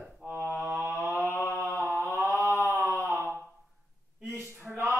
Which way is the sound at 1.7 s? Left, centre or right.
Centre.